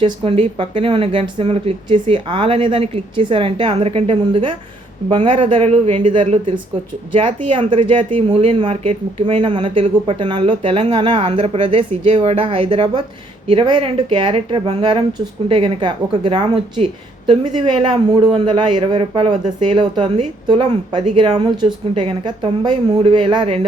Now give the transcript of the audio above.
చేసుకోండి. పక్కనే ఉన్న గంట సింబల్ క్లిక్ చేసి ఆల్ అనే దాన్ని క్లిక్ చేశారంటే అందరికంటే ముందుగా బంగారు ధరలు, వెండి ధరలు తెలుసుకోవచ్చు. జాతీయ, అంతర్జాతీయ మూల్యం మార్కెట్ ముఖ్యమైన మన తెలుగు పట్టణాల్లో తెలంగాణ, ఆంధ్రప్రదేశ్, విజయవాడ, హైదరాబాద్ 22 క్యారెట్ల బంగారం చూసుకుంటే కనుక ఒక గ్రామ్ వచ్చి 9,320 రూపాయల వద్ద సేల్ అవుతుంది. తులం 10 గ్రాములు చూసుకుంటే కనుక 93,200.